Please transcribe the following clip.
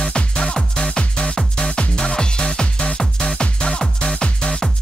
(no speech)